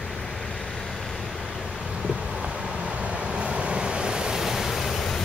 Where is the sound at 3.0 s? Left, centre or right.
Right.